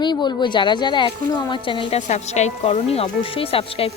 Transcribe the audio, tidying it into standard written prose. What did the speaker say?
আমি বলবো, যারা যারা এখনও আমার চ্যানেলটা সাবস্ক্রাইব করোনি, অবশ্যই সাবস্ক্রাইব।